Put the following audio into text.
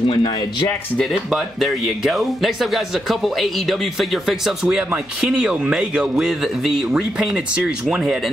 when Nia Jax did it, but there you go. Next up, guys, is a couple AEW figure fix-ups. We have my Kenny Omega with the repainted Series 1 head, and